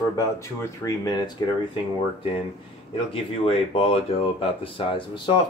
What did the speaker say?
For about 2 or 3 minutes, get everything worked in. It'll give you a ball of dough about the size of a soft.